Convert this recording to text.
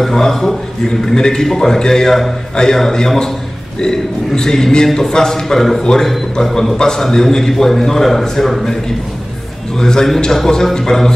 De trabajo y en el primer equipo para que haya digamos, un seguimiento fácil para los jugadores cuando pasan de un equipo de menor a la reserva al primer equipo. Entonces hay muchas cosas y para nosotros.